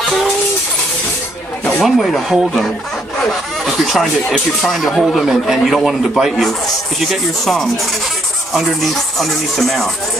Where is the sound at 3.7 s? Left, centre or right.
Centre.